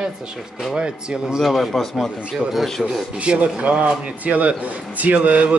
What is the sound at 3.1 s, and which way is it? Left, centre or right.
A man's voice, right.